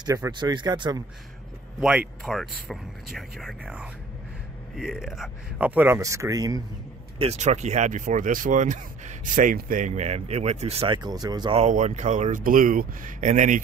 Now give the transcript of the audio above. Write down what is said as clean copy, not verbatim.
Different. So he's got some white parts from the junkyard now. Yeah, I'll put on the screen his truck he had before this one. Same thing, man. It went through cycles. It was all one color, it was blue, and then he